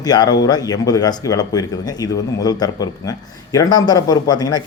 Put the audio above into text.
60 ரூபா 80 காசுக்கு விலை போயிருக்குதுங்க. இது வந்து முதல் தர பருப்புங்க. இரண்டாம் தர பருப்பு பார்த்தீங்கன்னா.